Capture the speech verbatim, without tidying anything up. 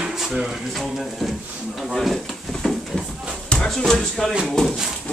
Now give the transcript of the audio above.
So just holding it and I'm gonna pry it. Actually, we're just cutting wood.